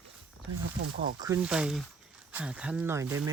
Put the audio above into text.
ท่านครับผมขอขึ้นไป หาท่านหน่อยได้ไหม